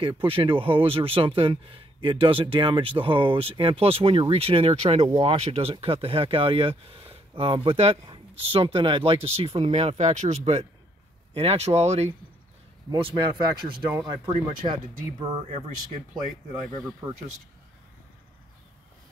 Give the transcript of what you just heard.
Push into a hose or something, it doesn't damage the hose. And plus, when you're reaching in there trying to wash, it doesn't cut the heck out of you. But that's something I'd like to see from the manufacturers. But in actuality, most manufacturers don't. I pretty much had to deburr every skid plate that I've ever purchased.